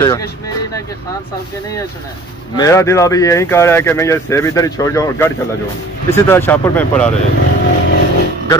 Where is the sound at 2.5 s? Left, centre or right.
Centre.